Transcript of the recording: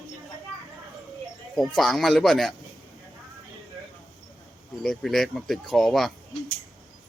ผมฝังมันหรือเปล่าเนี่ย พี่เล็กพี่เล็กมันติดคอป่ะ